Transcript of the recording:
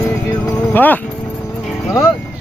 হ্যাঁ।